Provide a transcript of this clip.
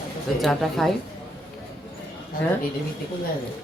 তো চাটা খাই। হ্যাঁ।